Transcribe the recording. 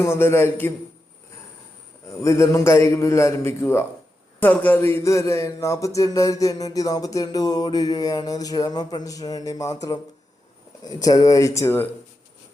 മുതലായിരിക്കും വിതരണം കൈകളിൽ ആരംഭിക്കുക. സർക്കാർ ഇതുവരെ 42,842 കോടി രൂപയാണ് ക്ഷേമ പെൻഷന് വേണ്ടി മാത്രം ചെലവഴിച്ചത്.